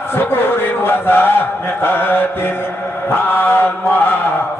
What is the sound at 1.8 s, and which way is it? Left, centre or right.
Chant, left.